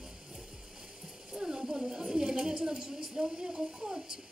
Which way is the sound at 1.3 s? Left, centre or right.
Right.